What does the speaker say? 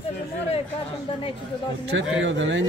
Kaže, mora je, kažem da neću da dođem. Od četiri odeljenja.